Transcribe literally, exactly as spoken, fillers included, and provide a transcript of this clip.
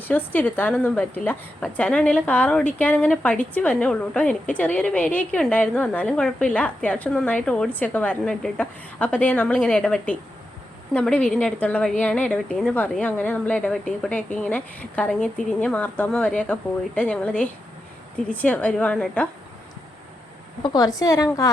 വിശ്വസിച്ചിരുത്താനൊന്നും പറ്റില്ല. മച്ചാനാണെങ്കിൽ കാർ ഓടിക്കാൻ അങ്ങനെ പഠിച്ച് തന്നെ ഉള്ളൂ കേട്ടോ. എനിക്ക് ചെറിയൊരു പേടിയൊക്കെ ഉണ്ടായിരുന്നു, എന്നാലും കുഴപ്പമില്ല, അത്യാവശ്യം നന്നായിട്ട് ഓടിച്ചൊക്കെ വരണുണ്ട് കേട്ടോ. അപ്പോൾ അതേ നമ്മളിങ്ങനെ ഇടവെട്ടി, നമ്മുടെ വീടിന്റെ അടുത്തുള്ള വഴിയാണ് ഇടവെട്ടി എന്ന് പറയും. അങ്ങനെ നമ്മൾ ഇടവെട്ടി കൂടെയൊക്കെ ഇങ്ങനെ കറങ്ങി തിരിഞ്ഞ് മാർത്തോമ വരെയൊക്കെ പോയിട്ട് ഞങ്ങളിതേ തിരിച്ച് വരുവാണ് കേട്ടോ. അപ്പോൾ കുറച്ച് നേരം.